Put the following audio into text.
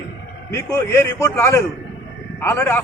మీకు ఏ రిపోర్ట్ రాలేదు ఆల్రెడీ.